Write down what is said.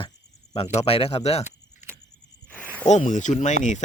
บั้งต่อไปนะครับเด้อ โอ้ มือชุดใหม่นี่